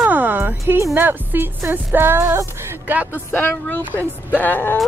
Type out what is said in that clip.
Heating up seats and stuff. Got the sunroof and stuff.